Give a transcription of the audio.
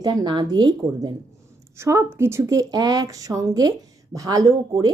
না দিয়েই করবেন। সব কিছুকে একসঙ্গে ভালো করে।